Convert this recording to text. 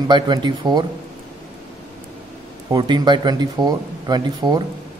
By 24, 14 by 24, 24.